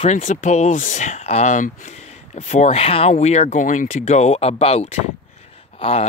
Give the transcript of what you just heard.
Principles for how we are going to go about